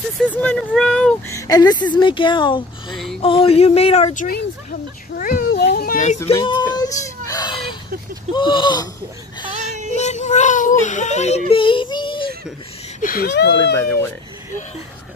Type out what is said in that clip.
This is Monroe, and this is Miguel. Hey. Oh, you made our dreams come true. Oh my Nice to meet gosh. Oh, Monroe, hi, baby. He's calling, by the way.